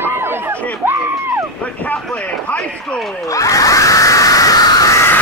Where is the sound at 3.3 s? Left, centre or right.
Left.